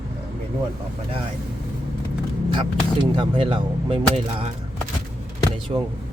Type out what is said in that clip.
Manual ออกมาได้ ครับซึ่งทำให้เราไม่เมื่อยล้า ในช่วง